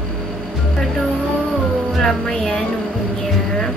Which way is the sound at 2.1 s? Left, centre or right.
Centre.